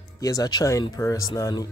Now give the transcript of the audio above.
He is a trying person and